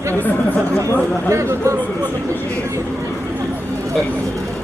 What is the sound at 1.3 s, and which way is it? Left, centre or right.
Speech, right.